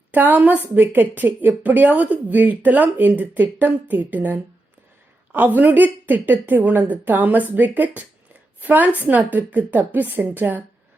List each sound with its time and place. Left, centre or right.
0.1 s a woman's voice: right